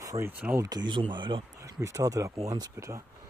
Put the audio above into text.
Free. It's an old diesel motor. We started up once, but